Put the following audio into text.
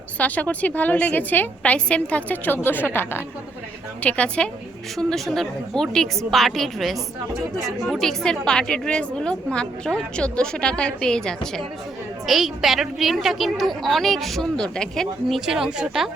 So আশা করছি ভালো লেগেছে। প্রাইস সেম থাকছে 1400 টাকা, ঠিক আছে। সুন্দর সুন্দর boutiques party dress, বুটিক্সের পার্টি ড্রেসগুলো মাত্র 1400 টাকায় পেয়ে যাচ্ছেন। এই প্যারট গ্রিনটা কিন্তু অনেক সুন্দর, দেখেন নিচের অংশটা।